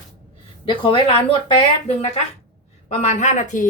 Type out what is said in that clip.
เดี๋ยวขอเวลานวดแป๊บหนึ่งนะคะ ประมาณ 5 นาที